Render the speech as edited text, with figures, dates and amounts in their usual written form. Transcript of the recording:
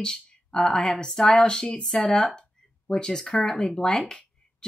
I have a style sheet set up, which is currently blank.